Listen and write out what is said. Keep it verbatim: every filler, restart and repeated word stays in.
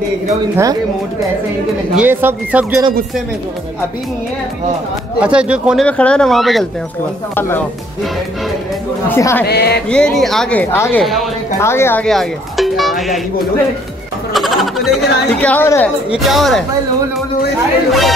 हैं ये सब सब जो है ना गुस्से में अभी नहीं है अभी। हाँ। अच्छा जो कोने में खड़ा है ना वहाँ पे चलते हैं, उसके बाद लगाओ। क्या है ये? नहीं आगे आगे आगे आगे आगे। बोलो ये क्या हो रहा है? ये क्या हो रहा है? लो लो लो।